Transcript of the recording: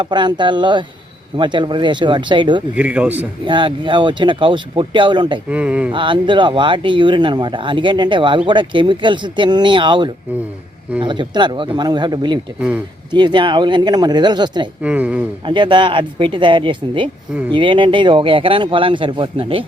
ప్రాంతాల్లో హిమాచల్ ప్రదేశ్ అటు సైడు గిరి కౌస్ వచ్చిన కౌస్ పొట్టి ఆవులు ఉంటాయి, అందులో వాటి యూరిన్ అనమాట. అందుకేంటంటే అవి కూడా కెమికల్స్ తిన్ని ఆవులు అలా చెప్తున్నారు. ఓకే, మనం have to believe it. తీసిన ఆవులు, ఎందుకంటే మన రిజల్ట్స్ వస్తున్నాయి అంచేత అది పెట్టి తయారు చేసింది. ఇదేంటంటే ఇది ఒక ఎకరానికి పొలానికి సరిపోతుందండి.